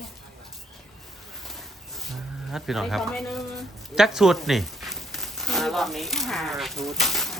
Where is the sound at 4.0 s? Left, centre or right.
Centre.